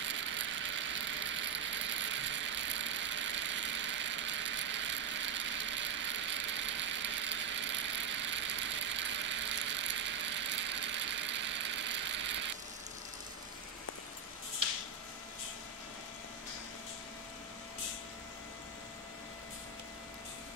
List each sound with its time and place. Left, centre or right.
0.0 s ratchet: right